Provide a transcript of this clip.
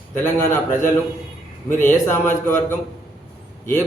తెలంగాణ ప్రజలు, మీరు ఏ సామాజిక వర్గం, ఏ